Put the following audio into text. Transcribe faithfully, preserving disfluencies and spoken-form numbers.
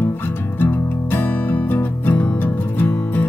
(no speech)